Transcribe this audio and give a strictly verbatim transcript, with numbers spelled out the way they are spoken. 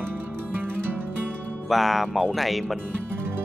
Và mẫu này mình.